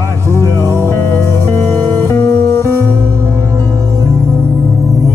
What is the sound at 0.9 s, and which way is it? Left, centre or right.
Music, left.